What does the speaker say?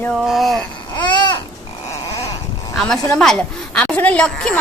আমার শোনা ভালো, আমার শোনা লক্ষ্মী।